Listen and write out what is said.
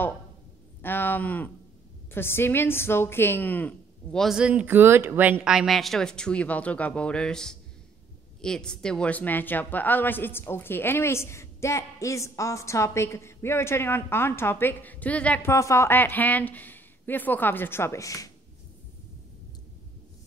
Passimian Slowking wasn't good when I matched up with two Yveltal Garbodors. It's the worst matchup, but otherwise it's okay. Anyways, that is off topic. We are returning on topic to the deck profile at hand. We have 4 copies of Trubbish.